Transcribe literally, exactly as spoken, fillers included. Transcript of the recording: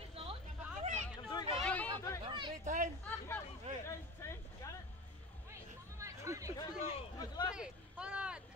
Number three, number three, number three. Three time. Change, change, got it? Wait, hold on. Wait, hold on.